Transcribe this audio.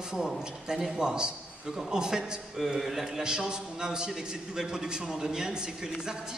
Forward than it was. Donc en fait, la chance qu'on a aussi avec cette nouvelle production londonienne, c'est que les artistes